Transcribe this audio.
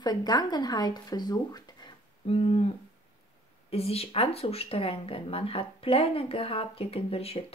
Vergangenheit versucht, sich anzustrengen. Man hat Pläne gehabt, irgendwelche